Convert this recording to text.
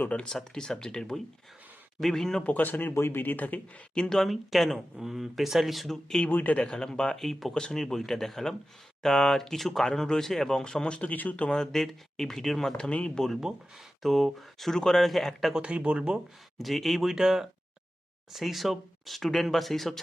Total 7টি সাবজেক্টের বই। বিভিন্ন প্রকাশনীর বই বেরিয়ে থাকে, কিন্তু আমি কেন স্পেশালি শুধু এই বইটা দেখালাম বা এই প্রকাশনীর বইটা দেখালাম, তার কিছু কারণ রয়েছে এবং সমস্ত কিছু তোমাদের এই ভিডিওর মাধ্যমেই বলবো। তো শুরু করার আগে একটা কথাই বলবো যে এই বইটা সেই সব স্টুডেন্ট বা সেই সব